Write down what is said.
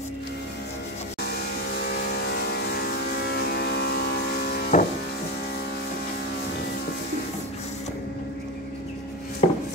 (no speech)